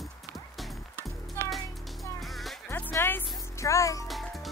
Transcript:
Sorry. That's nice. Try.